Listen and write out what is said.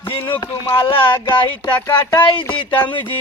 ঝিনুক মালা গাইতা কাটাই দিতাম।